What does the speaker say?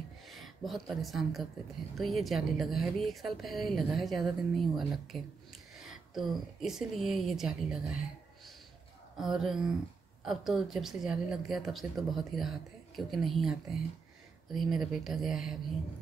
बहुत परेशान करते थे। तो ये जाली लगा है, अभी एक साल पहले ही लगा है, ज़्यादा दिन नहीं हुआ लग के, तो इसलिए ये जाली लगा है। और अब तो जब से जाली लग गया तब से तो बहुत ही राहत है, क्योंकि नहीं आते हैं। और ये मेरा बेटा गया है अभी।